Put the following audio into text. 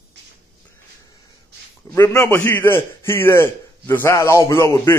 Remember, he that desired the office of a bishop.